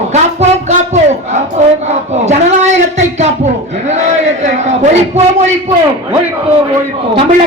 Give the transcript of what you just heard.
காப்போம் காப்போம். காப்போம் காப்போம். ஜனநாயகத்தை காப்போம். ஜனநாயகத்தை காப்போம். ஒழிப்போம் ஒழிப்போம். ஒழிப்போம் ஒழிப்போம். தமிழக.